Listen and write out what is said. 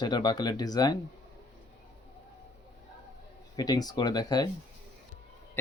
এটার বাকেলের design fittings করে দেখাই।